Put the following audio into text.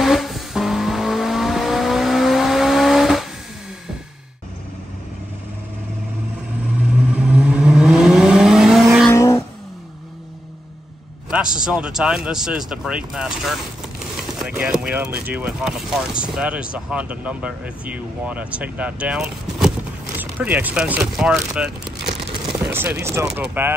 Master cylinder time. This is the Brakemaster. And again, we only deal with Honda parts. That is the Honda number if you want to take that down. It's a pretty expensive part, but like I say, these don't go bad.